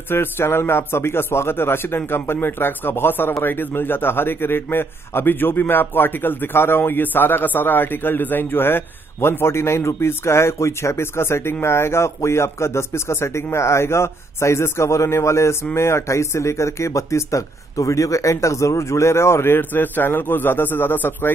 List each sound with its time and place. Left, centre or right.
0.1 s a man's voice: left